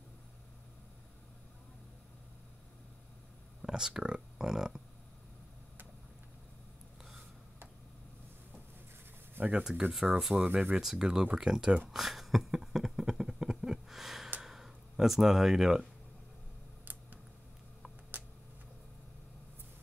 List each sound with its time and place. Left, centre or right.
3.6 s speech: centre
9.5 s speech: centre
10.4 s speech: right
10.8 s speech: centre
11.9 s a sound: centre